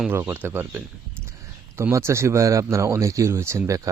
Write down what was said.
সংগ্রহ করতে পারবেন। তো মাছ চাষি ভাইয়েরা, আপনারা অনেকেই রয়েছেন বেকার।